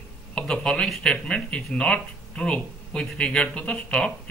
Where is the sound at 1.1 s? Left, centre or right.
Centre.